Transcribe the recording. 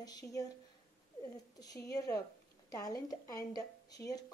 Sheer talent and sheer.